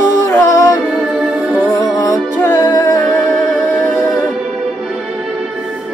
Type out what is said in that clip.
Aceh.